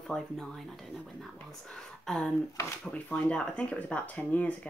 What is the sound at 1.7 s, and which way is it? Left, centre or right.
Speech, centre.